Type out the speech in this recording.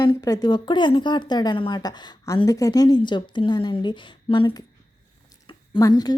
ప్రతి ఒక్కడు వెనకాడతాడనమాట. అందుకనే నేను చెప్తున్నానండి, మనకి.